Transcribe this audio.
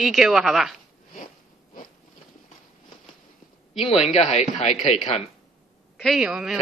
译给我好吧？英文应该还可以看。可以，我没有。